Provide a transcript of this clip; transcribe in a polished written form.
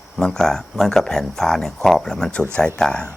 มันก็เหมือนกับแผ่นฟ้าเนี่ยครอบแล้วมันสุดสายตา